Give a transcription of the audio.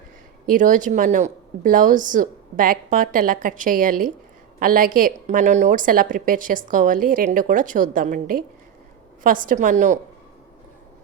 ఈరోజు మనం blouse back part ఎలా కట్ చేయాలి, అలాగే మనం నోట్స్ ఎలా ప్రిపేర్ చేసుకోవాలి, రెండు కూడా చూద్దామండి. ఫస్ట్ మనం